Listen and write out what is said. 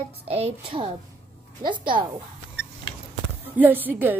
A tub. Let's go. Let's go.